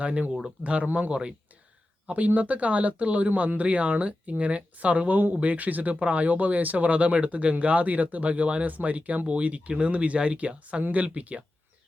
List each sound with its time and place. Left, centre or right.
0.0 s speech: right
2.0 s speech: right